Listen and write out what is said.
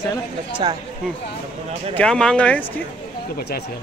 बच्चा है। क्या मांग रहे हैं इसकी? 50,000।